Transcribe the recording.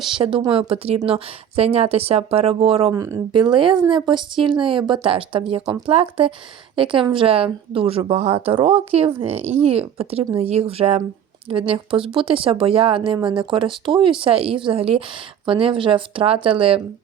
Ще, думаю, потрібно зайнятися перебором білизни постільної, бо теж там є комплекти, яким вже дуже багато років, і потрібно їх вже від них позбутися, бо я ними не користуюся і взагалі вони вже втратили.